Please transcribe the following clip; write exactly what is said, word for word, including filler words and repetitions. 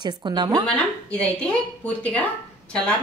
చేసుకుందాము. మనం ఇదైతే పూర్తిగా చల్లారి.